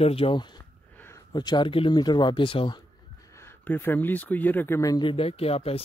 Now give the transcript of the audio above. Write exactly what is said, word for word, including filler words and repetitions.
जाओ और चार किलोमीटर वापस आओ। फिर फैमिलीज़ को ये रिकमेंडेड है कि आप ऐसे।